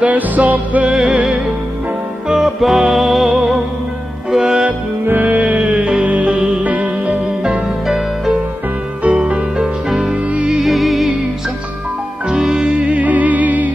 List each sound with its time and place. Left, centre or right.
0.0 s music: right
0.8 s music: centre
2.2 s music: centre
4.6 s music: right
7.1 s music: centre
9.0 s music: right
9.6 s music: centre
10.6 s music: centre
12.3 s music: centre
13.0 s music: right